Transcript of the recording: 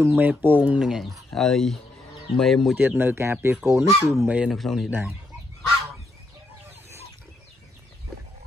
មេពងហ្នឹងឯងហើយមេមួយទៀតនៅការពារកូននេះគឺមេនៅក្នុងនេះដែរ។